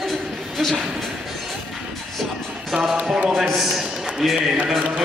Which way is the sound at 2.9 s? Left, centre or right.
Right.